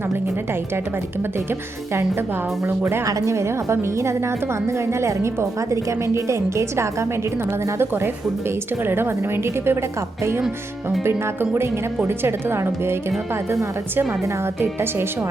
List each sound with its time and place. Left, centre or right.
1.5 s a woman's voice: right
3.1 s a woman's voice: right
7.8 s a woman's voice: right
11.0 s a woman's voice: right